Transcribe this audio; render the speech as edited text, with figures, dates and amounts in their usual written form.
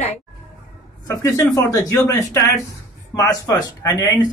Subscription for the JioPrime starts March 1st and ends